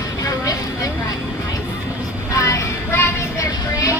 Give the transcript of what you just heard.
By grabbing their prey.